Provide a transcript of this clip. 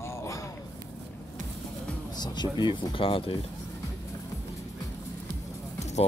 Such a beautiful car, dude.